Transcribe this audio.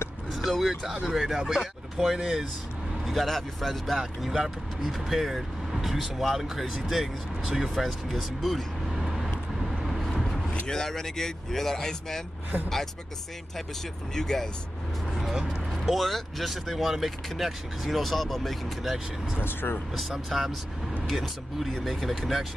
This is a weird topic right now, but yeah. But the point is, you gotta have your friends back, and you gotta be prepared to do some wild and crazy things so your friends can get some booty. You hear that, Renegade? You hear that, Iceman? I expect the same type of shit from you guys. You know? Or just if they want to make a connection, because you know it's all about making connections. That's true. But sometimes getting some booty and making a connection.